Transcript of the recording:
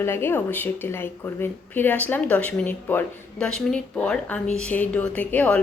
লাগে অবশ্যই একটি লাইক করবেন। ফিরে আসলাম 10 মিনিট পর। 10 মিনিট পর আমি সেই ডো থেকে অল্প